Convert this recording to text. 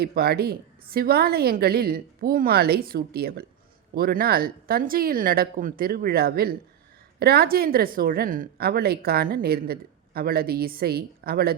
பாடி சிவாலயங்களில் பூமாலை சூட்டியவள். ஒரு நாள் தஞ்சையில் நடக்கும் திருவிழாவில் ராஜேந்திர சோழன் அவளை காண நேர்ந்தது. அவளது இசை, அவளது